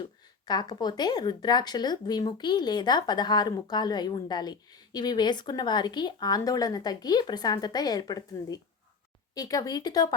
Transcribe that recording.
కాకపోతే రుద్రాక్షలు ద్విముఖి లేదా 16 ముఖాలు అయి ఉండాలి. ఇవి వేసుకున్న వారికి ఆందోళన తగ్గి ప్రశాంతత ఏర్పడుతుంది. ఇక వీటితో